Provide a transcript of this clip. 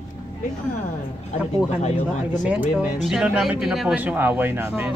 May mga ano din ba kayo, Tampuhan din ba? mga Argumento? disagreements? Hindi lang namin pinapost yung away namin.